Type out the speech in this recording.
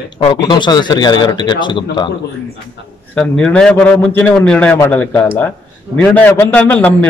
ಅವರ ಕುಟುಂಬ ಸದಸ್ಯರಿಗೆ ಯಾರಿಗಾರು ಟಿಕೆಟ್ ಸಿಗುತ್ತಾ ಅಂತ? ಸರ್, ನಿರ್ಣಯ ಬರೋ ಮುಂಚೆನೆ ಒಂದು ನಿರ್ಣಯ ಮಾಡಲಿಕ್ಕಾಗಲ್ಲ. ನಿರ್ಣಯ ಬಂದಾದ್ಮೇಲೆ ನಮ್ಮ.